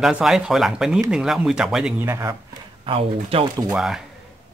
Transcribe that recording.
ดันสไลด์ถอยหลังไปนิดนึงแล้วมือจับไว้อย่างนี้นะครับ เอาเจ้าตัว